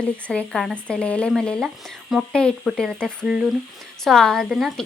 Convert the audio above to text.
ಸರಿಯಾಗಿ ಕಾಣಿಸ್ತಾ ಇಲ್ಲ. ಎಲೆ ಮೇಲೆಲ್ಲ ಮೊಟ್ಟೆ ಇಟ್ಬಿಟ್ಟಿರುತ್ತೆ ಫುಲ್ಲು. ಸೊ ಅದನ್ನು.